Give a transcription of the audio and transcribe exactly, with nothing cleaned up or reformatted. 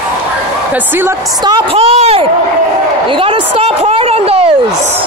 Cause see, look, stop hard! You gotta stop hard on those.